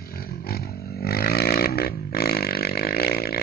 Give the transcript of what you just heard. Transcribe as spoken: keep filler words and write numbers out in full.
(no speech)